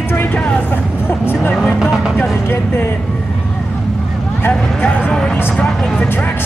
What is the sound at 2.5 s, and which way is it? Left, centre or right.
Speech, left.